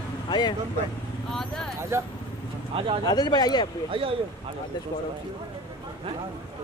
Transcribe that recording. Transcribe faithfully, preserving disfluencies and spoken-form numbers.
आइए। आजा आजा आदर्श भाई आइए आप। आइए आइए। आदर्श गौरव।